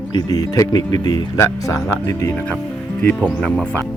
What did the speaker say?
ดีๆ เทคนิคดีๆ และสาระดีๆนะครับ ที่ผมนำมาฝาก